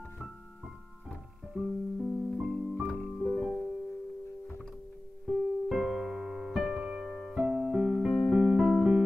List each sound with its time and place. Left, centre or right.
2.0 s music: centre
2.3 s music: centre
5.2 s music: centre
7.3 s keyboard: centre